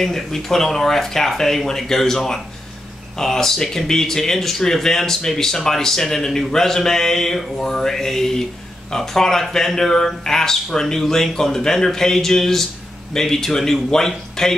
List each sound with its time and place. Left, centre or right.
0.0 s speech: centre